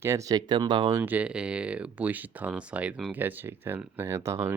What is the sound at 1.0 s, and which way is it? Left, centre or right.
Speech, centre.